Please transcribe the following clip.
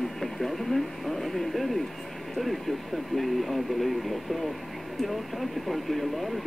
From government? I mean, that is just simply unbelievable. So, you know, consequently, a lot of